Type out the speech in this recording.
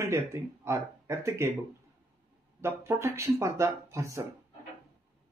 Earthing or earth cable, the protection for the person.